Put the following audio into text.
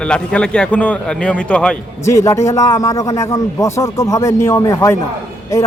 লাঠি খেলা কি এখনো নিয়মিত হয়? জি, লাঠি খেলা আমার ওখানে এখন বছরভাবে নিয়মে হয় না। এই।